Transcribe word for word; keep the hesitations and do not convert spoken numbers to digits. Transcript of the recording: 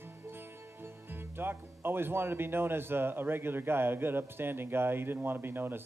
Doc always wanted to be known as a, a regular guy, a good upstanding guy. He didn't want to be known as